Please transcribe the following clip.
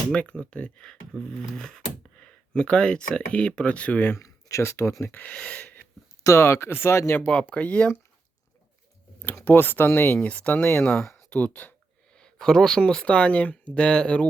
Вмикнути, вмикається і працює частотник. Так, задня бабка є. По станині. Станина тут в хорошому стані, де